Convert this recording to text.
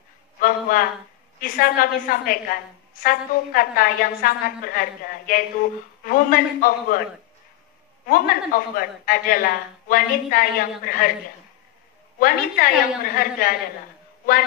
Bahwa bisa kami sampaikan satu kata yang sangat berharga, yaitu Woman of Worth. Woman of Worth adalah wanita yang berharga. Wanita yang berharga adalah wanita.